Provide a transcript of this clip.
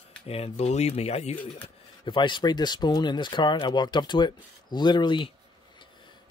And believe me, if I sprayed this spoon in this car and I walked up to it, literally,